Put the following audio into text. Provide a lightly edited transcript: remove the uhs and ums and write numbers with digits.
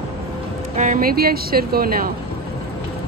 Or maybe I should go now.